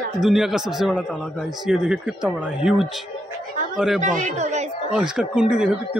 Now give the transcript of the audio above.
दुनिया का सबसे बड़ा ताला गाइस, ये देखिए कितना बड़ा ह्यूज। अरे बाप रे, और इसका कुंडी देखो कितनी।